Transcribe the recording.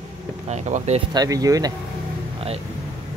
Đây, các bác thấy phía dưới này. Đấy.